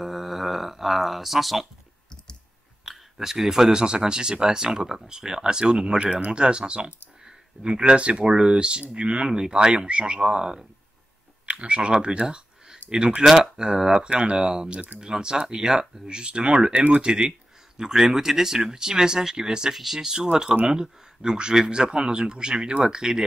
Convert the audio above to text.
À 500. Parce que des fois 256 c'est pas assez, on peut pas construire assez haut, donc moi je vais la monter à 500. Donc là c'est pour le site du monde, mais pareil on changera plus tard. Et donc là, après on a plus besoin de ça, et il y a justement le MOTD. Donc le MOTD c'est le petit message qui va s'afficher sous votre monde. Donc je vais vous apprendre dans une prochaine vidéo à créer des